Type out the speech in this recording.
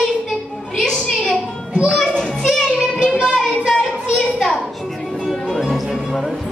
Решили, пусть в тереме прибавится артистов.